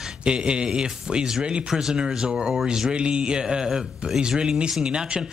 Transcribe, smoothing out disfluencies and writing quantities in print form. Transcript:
If Israeli prisoners or Israeli missing in action.